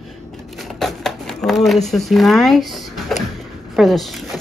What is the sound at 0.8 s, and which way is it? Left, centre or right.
Speech, centre.